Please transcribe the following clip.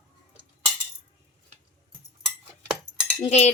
ఇంకా.